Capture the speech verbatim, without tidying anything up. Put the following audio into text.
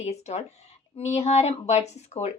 Tea Stall, Neeharam Buds School.